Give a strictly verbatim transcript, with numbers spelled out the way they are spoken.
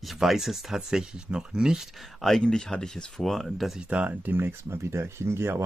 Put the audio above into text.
Ich weiß es tatsächlich noch nicht. Eigentlich hatte ich es vor, dass ich da demnächst mal wieder hingehe, aber